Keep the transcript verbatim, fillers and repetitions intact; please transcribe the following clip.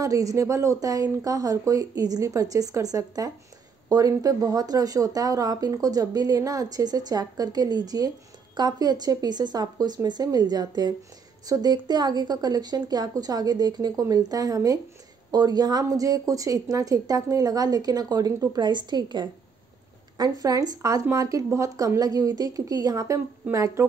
Reasonable होता है इनका, हर कोई ईजिली परचेस कर सकता है और इन पे बहुत रश होता है। और आप इनको जब भी लेना अच्छे से चेक करके लीजिए, काफ़ी अच्छे पीसेस आपको इसमें से मिल जाते हैं। सो देखते हैं आगे का कलेक्शन क्या कुछ आगे देखने को मिलता है हमें। और यहाँ मुझे कुछ इतना ठीक ठाक नहीं लगा, लेकिन according to price ठीक है। एंड फ्रेंड्स, आज मार्केट बहुत कम लगी हुई थी क्योंकि यहाँ पे मेट्रो।